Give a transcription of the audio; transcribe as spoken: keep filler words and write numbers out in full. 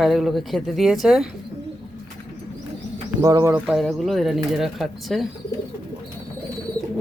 পায়রাগুলোকে খেতে দিয়েছে, বড় বড় পায়রাগুলো এরা নিজেরা খাচ্ছে।